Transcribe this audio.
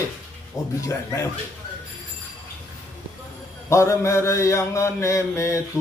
और विजय मैं हूं। पर मेरे अंगने में तू।